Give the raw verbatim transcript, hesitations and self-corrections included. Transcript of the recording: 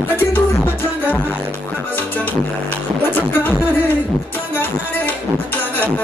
Batangare, batangare, batangare.